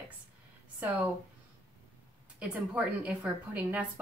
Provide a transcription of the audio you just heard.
So it's important if we're putting nest